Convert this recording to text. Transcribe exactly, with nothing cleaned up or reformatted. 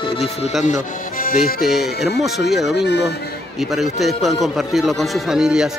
Disfrutando de este hermoso día de domingo y para que ustedes puedan compartirlo con sus familias.